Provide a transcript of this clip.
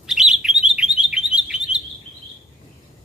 (no speech)